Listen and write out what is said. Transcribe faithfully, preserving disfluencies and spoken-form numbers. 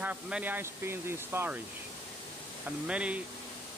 Have many ice bins in storage and many.